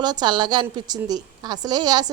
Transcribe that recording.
చల్లగా అనిపించింది. అసలే.